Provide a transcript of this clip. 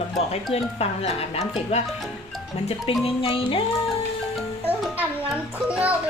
บอกให้เพื่อนฟังหลังอาบน้ำเสร็จว่า มันจะเป็นยังไงนะ เอออาบน้ำข้างนอก.